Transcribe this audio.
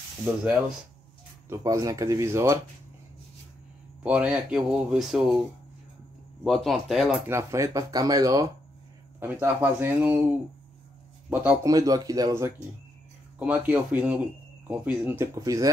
Todas elas. Tô fazendo aqui a divisória. Porém aqui eu vou ver se eu boto uma tela aqui na frente para ficar melhor. Pra mim tá fazendo, botar o comedor aqui delas aqui. Como aqui eu fiz no tempo que eu fiz.